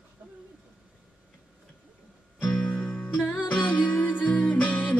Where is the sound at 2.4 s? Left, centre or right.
Left.